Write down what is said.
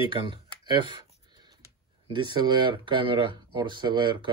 Nikon F DSLR camera or SLR.